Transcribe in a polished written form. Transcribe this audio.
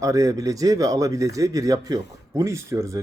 Arayabileceği ve alabileceği bir yapı yok. Bunu istiyoruz.